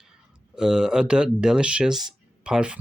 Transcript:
Eau de Delicious.